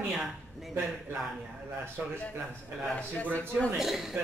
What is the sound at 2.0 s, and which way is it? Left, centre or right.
Speech, right.